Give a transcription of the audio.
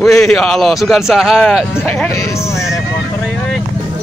Wih, ya Allah, sugan saha. Reporter.